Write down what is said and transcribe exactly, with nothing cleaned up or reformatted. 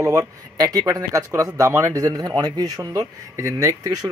Over একই প্যাটার্নে কাজ করা আছে। দামানের ডিজাইন দেখেন অনেক বেশি সুন্দর। এই যে নেক থেকে শুরু।